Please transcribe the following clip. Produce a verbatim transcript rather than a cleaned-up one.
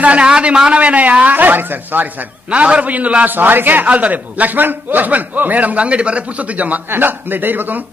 ಆದಿ ಮಾನವೇನಯ್ಯ. Sorry sir, sorry sir. ನಾ ಬರ್ಪುಜಿಂದು last. ಸಾರಿ. ಅಲ್ದರೆಪು. Lakshman, Lakshman, madam ಅಂಗಡಿ ಬರ್ರೆ ಪುರ್ಸೊತ್ತು ಜಮ್ಮ. ಇಂದ ಡೈರಿ ಬತ್ತೋನು.